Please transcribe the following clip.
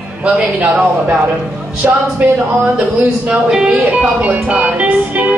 Well, maybe not all about him. Sean's been on the Blues Note with me a couple of times.